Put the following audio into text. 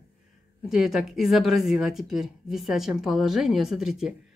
Вот я ее так изобразила теперь в висячем положении. Смотрите.